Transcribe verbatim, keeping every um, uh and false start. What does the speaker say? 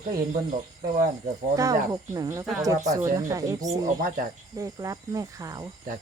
เคยเห็นเพิ่นดอกแต่ว่าก็ขออนุญาต เก้าหกหนึ่งแล้วก็ เพราะ เจ็ด ว่าป้าแสง ศูนย์นะคะ ก็เป็นผู้ เอฟ ซี เอามาจาก เลขลับแม่ขาว จาก